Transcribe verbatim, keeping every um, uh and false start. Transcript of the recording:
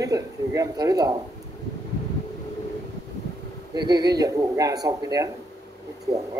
Thì các em thấy là cái, cái, cái nhiệt độ ga sau khi nén thường nó.